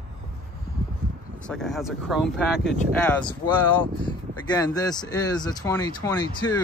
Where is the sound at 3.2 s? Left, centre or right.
Centre.